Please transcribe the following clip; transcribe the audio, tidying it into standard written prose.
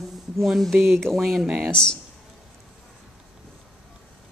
One big landmass.